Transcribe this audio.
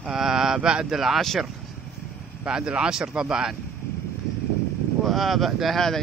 بعد العصر، بعد العصر طبعا. وبعد هذا.